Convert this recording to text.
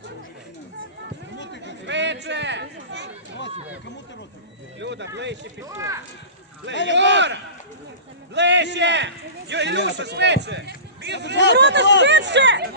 Швидше! Люда, ближче підходь. Юра! Ближче! Ілюша, швидше! Ворота швидше!